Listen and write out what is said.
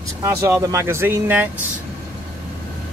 As are the magazine nets.